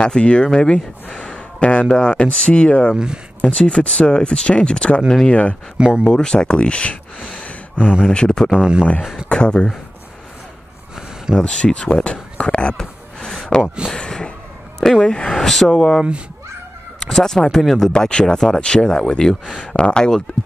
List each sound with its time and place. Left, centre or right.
0.0 s speech: centre
1.1 s a sound: centre
1.9 s speech: left
7.2 s a sound: centre
7.4 s a sound: left
8.1 s speech: centre
8.5 s speech: centre
9.3 s speech: centre
11.3 s a sound: centre
14.8 s speech: centre
15.7 s speech: centre
17.0 s speech: centre